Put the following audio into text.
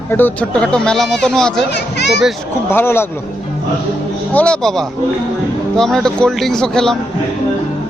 একটু ছোট্টখাটো মেলা মতনও আছে, তো বেশ খুব ভালো লাগলো। ওলে বাবা, তো আমরা একটু কোল্ড ড্রিঙ্কসও খেলাম।